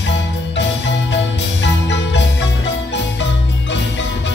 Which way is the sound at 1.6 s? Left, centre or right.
Left.